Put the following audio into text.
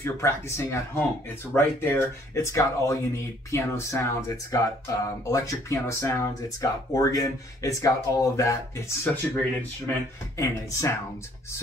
If you're practicing at home, it's right there. It's got all you need. Piano sounds, it's got electric piano sounds, it's got organ, it's got all of that. It's such a great instrument and it sounds